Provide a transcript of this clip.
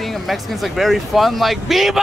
Mexicans like very fun, like Viva!